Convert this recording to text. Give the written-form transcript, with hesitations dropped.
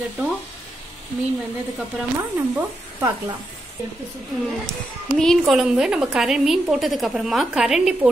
மீன் வந்ததுக்கப்புறமா நம்ம பார்க்கலாம். மீன் குழம்பு நம்ம மீன் போட்டதுக்கப்புறமா கரண்டி.